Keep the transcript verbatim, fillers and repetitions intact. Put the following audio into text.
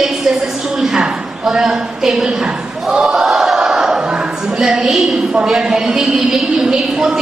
Legs does a stool have or a table have? Four. Similarly, for your healthy living, you need four things.